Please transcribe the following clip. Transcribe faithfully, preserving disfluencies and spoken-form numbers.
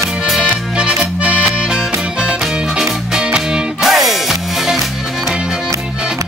Hey!